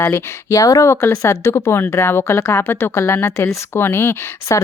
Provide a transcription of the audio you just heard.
ఎవరో ఒకళ్ళు సర్దుకుపోండ్రా, ఒకళ్ళు కాకపోతే ఒకళ్ళన్నా తెలుసుకొని.